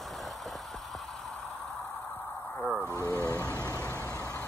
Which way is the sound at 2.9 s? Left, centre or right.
Left.